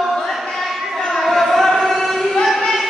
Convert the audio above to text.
Look at your dog. Look at